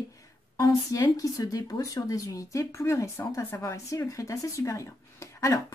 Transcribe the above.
Anciennes qui se déposent sur des unités plus récentes, à savoir ici le Crétacé supérieur. Alors,